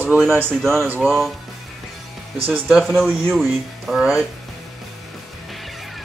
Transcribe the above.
Really nicely done as well. This is definitely Yui, alright?